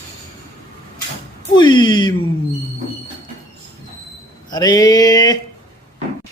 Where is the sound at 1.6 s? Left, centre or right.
Centre.